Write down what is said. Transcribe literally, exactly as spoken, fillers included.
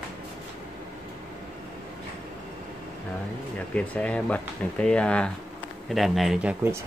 Đấy, giờ Kiên sẽ bật cái cái đèn này để cho quý vị.